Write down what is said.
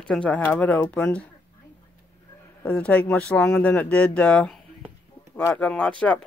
Seconds I have it opened. Doesn't take much longer than it did to unlatch that.